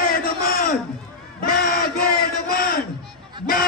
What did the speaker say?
Naman! Bago naman!